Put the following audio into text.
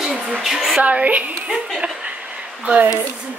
Sorry. But.